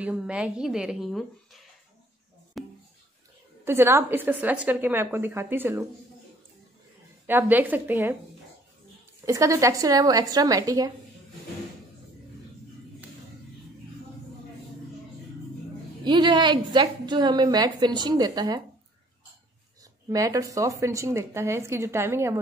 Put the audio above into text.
मैं ही दे रही हूँ। तो जनाब इसका स्वैच करके मैं आपको दिखाती चलूँ, आप देख सकते हैं इसका जो टेक्सचर है वो एक्स्ट्रा मैटी है। ये जो है एग्जैक्ट जो हमें मैट फिनिशिंग देता है, मैट और सॉफ्ट फिनिशिंग देता है। इसकी जो टाइमिंग है वो।